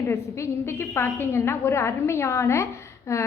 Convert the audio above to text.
Recipe. இன்றைக்கி பார்த்தீங்கன்னா ஒரு அருமையான